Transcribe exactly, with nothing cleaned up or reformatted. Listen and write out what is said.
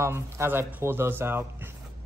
Um, as I pull those out.